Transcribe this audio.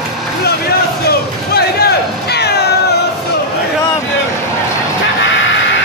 Love you, Arsenal! Way go! Arsenal! Come!